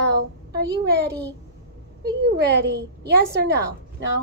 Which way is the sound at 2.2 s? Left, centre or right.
Right.